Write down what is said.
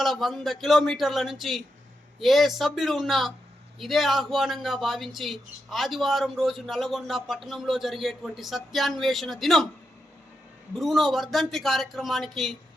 100 కిలోమీటర్ల నుంచి ఏ సభ్యులు ఉన్నా ఇదే ఆహ్వానంగా భావించి ఆదివారం రోజు నల్లగొండ పట్టణంలో జరిగేటువంటి సత్యాన్వేషణ దినం బ్రూనో వర్ధంతి కార్యక్రమానికి.